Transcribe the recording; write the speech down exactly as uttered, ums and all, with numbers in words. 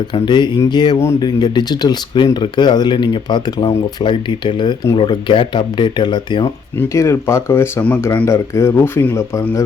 காண்டி இங்கேயும் இங்கே டிஜிட்டல் ஸ்க்ரீன் இருக்குது. அதில் நீங்கள் பார்த்துக்கலாம் உங்கள் ஃப்ளைட் டீட்டெயிலு, உங்களோட கேட் அப்டேட் எல்லாத்தையும். இன்டீரியர் பார்க்கவே செம்ம கிராண்டாக இருக்குது. ரூஃபிங்கில் பாருங்கள்.